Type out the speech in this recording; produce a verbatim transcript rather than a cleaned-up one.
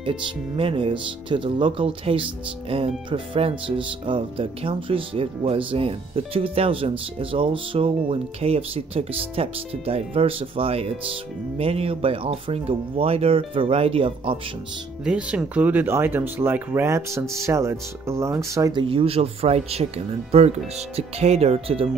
its menus to the local tastes and preferences of the countries it was in. The two thousands is also when K F C took steps to diversify its menu by offering a wider variety of options. This included items like wraps and salads alongside the usual fried chicken and burgers to cater to the